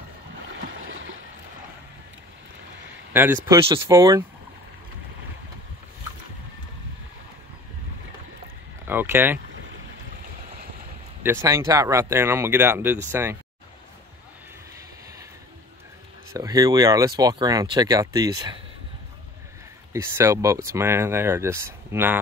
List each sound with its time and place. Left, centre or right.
0.8 s a sound: right
3.1 s a sound: centre
3.4 s speech: centre
8.8 s speech: centre
11.2 s speech: centre
16.3 s speech: centre
19.9 s speech: centre